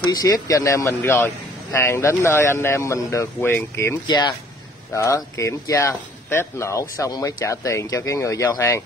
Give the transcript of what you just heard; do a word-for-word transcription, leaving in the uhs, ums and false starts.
Phí ship cho anh em mình rồi. Hàng đến nơi anh em mình được quyền kiểm tra. Đó, kiểm tra, test nổ xong mới trả tiền cho cái người giao hàng.